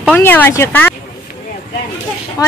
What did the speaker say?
Poob nyiaj mas tsis qab.